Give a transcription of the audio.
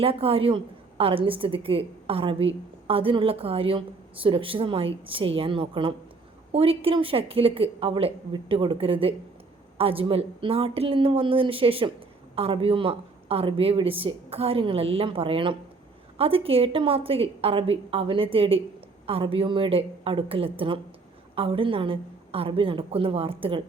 എല്ലാ കാര്യവും അറിഞ്ഞ സ്ഥിതിക്ക് അറബി അതിനുള്ള കാര്യവും സുരക്ഷിതമായി ചെയ്യാൻ നോക്കണം. ഒരിക്കലും ഷക്കീലക്ക് അവളെ വിട്ടുകൊടുക്കരുത്. അജ്മൽ നാട്ടിൽ നിന്നും വന്നതിന് ശേഷം അറബിയുമ്മ അറബിയെ വിളിച്ച് കാര്യങ്ങളെല്ലാം പറയണം. അത് കേട്ട മാത്രയിൽ അറബി അവനെ തേടി അറബിയുമ്മയുടെ അടുക്കലെത്തണം. അവിടെ നിന്നാണ് അറബി നടക്കുന്ന വാർത്തകൾ.